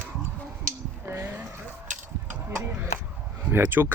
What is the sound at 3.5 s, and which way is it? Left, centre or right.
Speech, right.